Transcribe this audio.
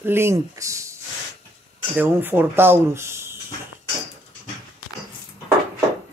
Lynx de un Ford Taurus.